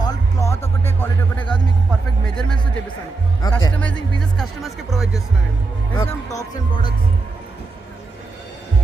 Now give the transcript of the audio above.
Cloth ఒకటే, quality ఒకటే కాదు, మీకు పర్ఫెక్ట్ మెజర్మెంట్స్ చేపిస్తాను. Customizing pieces customers కి ప్రొవైడ్ చేస్తున్నాను నేను. Tops and products.